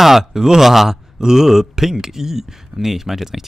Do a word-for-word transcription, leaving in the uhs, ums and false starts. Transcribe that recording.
Uh, uh, pink. I. Nee, ich meinte jetzt eigentlich